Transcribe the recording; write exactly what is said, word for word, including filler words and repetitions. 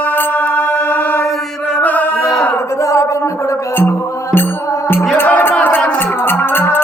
నా కొడుకు రార కన్న కొడుక. ఎవరి మాట?